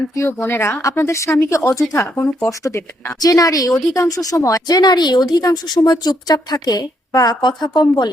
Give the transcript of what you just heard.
প্রিয় বোনেরা, আপনাদের স্বামীকে অযথা কোনো কষ্ট দেবেন না। যে নারী অধিকাংশ সময় চুপচাপ থাকে বা কথা কম বলে।